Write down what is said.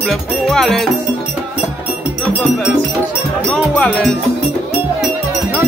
Pwoblèm, ou alèz. Non, ou alèz. Non.